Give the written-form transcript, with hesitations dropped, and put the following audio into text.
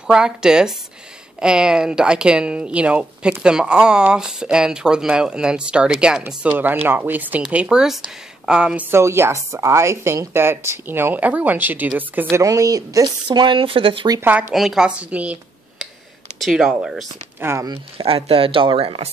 Practice, and I can, you know, pick them off and throw them out and then start again so that I'm not wasting papers. So yes, I think that, you know, everyone should do this because this one for the 3-pack only costed me $2 at the Dollorama.